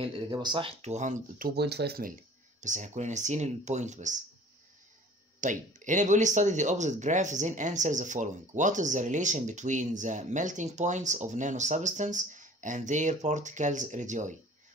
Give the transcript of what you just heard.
الإجابة صح 200 2.5 مللي، بس إحنا كنا ناسيين ال point بس. طيب، هنا بيقول لي study the opposite graph، then answer the following. What is the relation between the melting points of nanosubstance and their particles radii؟